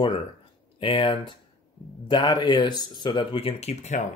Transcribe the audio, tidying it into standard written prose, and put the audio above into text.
Order. And that is so that we can keep count.